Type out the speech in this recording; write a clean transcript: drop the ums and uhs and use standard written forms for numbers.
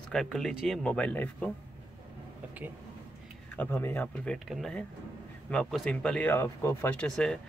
Subscribe कर लीजिए mobile life को। ओके, अब हमें यहाँ पर वेट करना है। मैं आपको सिंपल ही आपको फर्स्ट से।